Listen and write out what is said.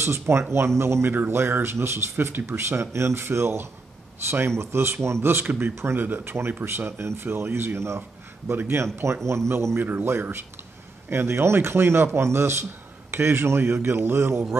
This is 0.1 millimeter layers, and this is 50% infill. Same with this one. This could be printed at 20% infill, easy enough. But again, 0.1 millimeter layers. And the only cleanup on this, occasionally you'll get a little